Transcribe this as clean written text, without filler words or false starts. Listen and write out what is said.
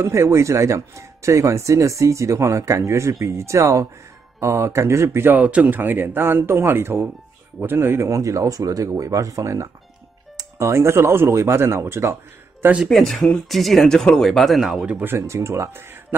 配位置来讲，这一款新的 C 级的话呢，感觉是比较正常一点。当然，动画里头我真的有点忘记老鼠的这个尾巴是放在哪。应该说老鼠的尾巴在哪我知道，但是变成机器人之后的尾巴在哪我就不是很清楚了。那。